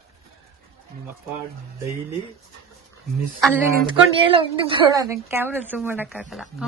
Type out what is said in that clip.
ನಿಮ್ಮಪ್ಪ daily miss. ಅಲ್ಲಿ ನಿಂತ್ಕೊಂಡು ಹೇಳೋ, ಹಿಂದೆ ಬರೋಣ, ನಂಗೆ ಕ್ಯಾಮ್ರಾ ಝೂಮ್ ಮಾಡೋಕ್ಕಾಗಲ್ಲ.